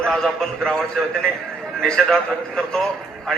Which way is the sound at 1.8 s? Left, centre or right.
Centre.